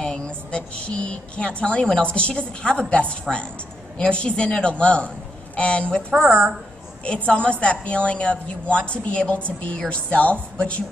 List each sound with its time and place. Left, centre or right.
0.0 s a woman's voice: centre
6.1 s a woman's voice: right
7.1 s a woman's voice: left